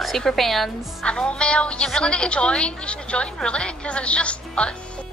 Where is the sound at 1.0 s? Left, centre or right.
Centre.